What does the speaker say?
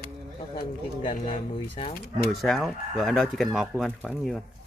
Thoát thân chân cành là 16. 16. Rồi anh đo chỉ cành 1 luôn anh, khoảng nhiêu anh?